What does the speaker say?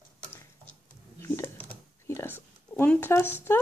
Wieder hier das unterste.